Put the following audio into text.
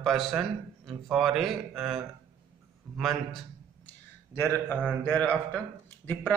Person for a month. Thereafter, the